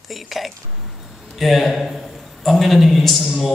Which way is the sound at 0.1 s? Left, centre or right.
Centre.